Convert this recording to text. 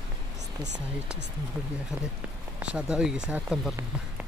Side স্নান করিয়া এখানে সাদা অই গেছে, আটতাম পারলাম না।